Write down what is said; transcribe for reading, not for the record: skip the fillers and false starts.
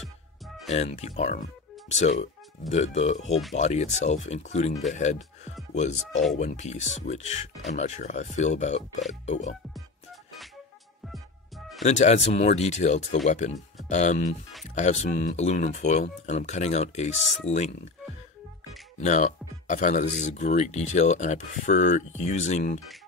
and the arm. So the whole body itself, including the head, was all one piece, which I'm not sure how I feel about, but oh well. And then to add some more detail to the weapon, I have some aluminum foil and I'm cutting out a sling. Now, I find that this is a great detail, and I prefer using